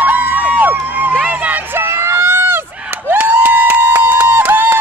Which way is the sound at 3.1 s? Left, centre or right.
Right.